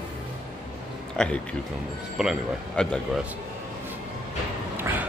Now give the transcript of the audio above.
I hate cucumbers. But anyway, I digress.